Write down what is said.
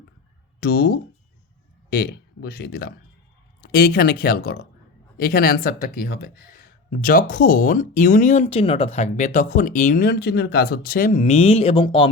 2a বসিয়ে দিলাম। এইখানে খেয়াল করো, এখানে অ্যান্সারটা কি হবে? যখন ইউনিয়ন চিহ্নটা থাকবে তখন ইউনিয়ন চিহ্নের কাজ হচ্ছে মিল এবং।